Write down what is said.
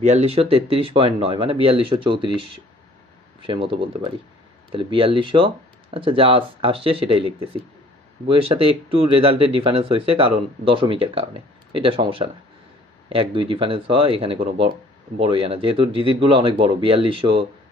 4233.9, মানে 4234 মতো বলতে পারি। তাহলে 4200, আচ্ছা যা আসছে সেটাই লিখতেছি। বইয়ের সাথে একটু রেজাল্টের ডিফারেন্স হয়েছে কারণ দশমিকের কারণে, এটা সমস্যা না, 1-2 ডিফারেন্স হয়, এখানে কোনো বড় ইয়ে না, যেহেতু ডিজিটগুলো অনেক বড়, 4200।